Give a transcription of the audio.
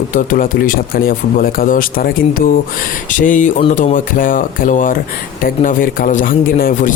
উত্তর তুলাতুলি সাতকানিয়া ফুটবল একাদশ, তারা কিন্তু সেই অন্যতম খেলোয়াড় টেকনাফের কালো জাহাঙ্গীর নামে পরিচিত।